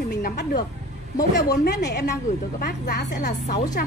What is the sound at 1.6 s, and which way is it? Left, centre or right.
A woman's voice, left.